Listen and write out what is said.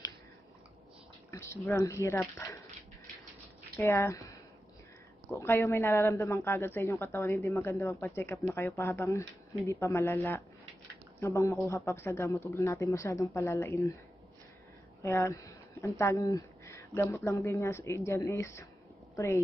Sobrang hirap. Kaya kung kayo may nararamdaman kagad sa inyong katawan, hindi maganda magpa-check up na kayo pa habang hindi pa malala. Habang makuha pa sa gamot, huwag na natin masyadong palalain. Kaya ang tanging gamot lang din niya dyan is pray.